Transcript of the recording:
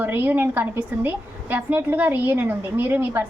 Reunion కనిపిస్తుంది. డెఫినెట్లీగా reunion ఉంది. మీరు మీ పర్సన్.